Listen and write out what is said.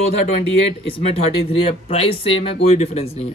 था 28, इसमें 33 है। प्राइस सेम है, कोई डिफरेंस नहीं है।